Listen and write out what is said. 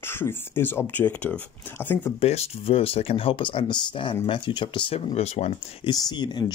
Truth is objective. I think the best verse that can help us understand Matthew chapter 7 verse 1 is seen in